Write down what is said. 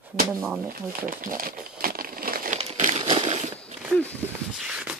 From the moment we first met.